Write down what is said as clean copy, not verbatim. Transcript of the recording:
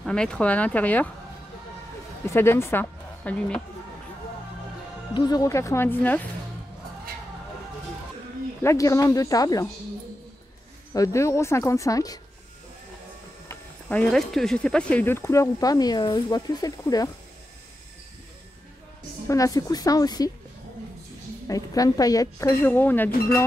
À mettre à l'intérieur. Et ça donne ça, allumé. 12,99 €. La guirlande de table, 2,55 €. Il reste, je sais pas s'il y a eu d'autres couleurs ou pas, mais je vois que cette couleur. On a ces coussins aussi, avec plein de paillettes, 13 €. On a du blanc.